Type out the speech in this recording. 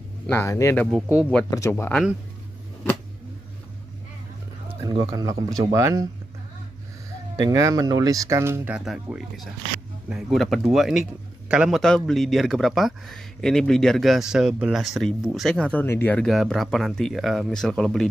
Nah, ini ada buku buat percobaan. Dan gue akan melakukan percobaan dengan menuliskan data gue guys ya. Nah, gue dapat dua. Ini kalian mau tahu beli di harga berapa? Ini beli di harga 11.000. Saya nggak tahu nih di harga berapa nanti, misal kalau beli.